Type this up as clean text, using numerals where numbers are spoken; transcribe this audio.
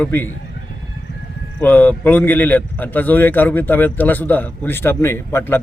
आरोपी पळून गेलेले आहेत आणि जो एक आरोपी ताब्यात, त्यालासुद्धा पोलीस स्टाफने पाठलाग.